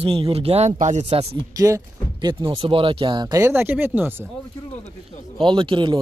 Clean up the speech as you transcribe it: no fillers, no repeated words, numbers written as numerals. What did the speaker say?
Ming yurgan, pozitsiyasi 2, пятно si bor ekan. Qayerda, aka, пятно si? Oldi крыло da пятно si. Oldi крыло.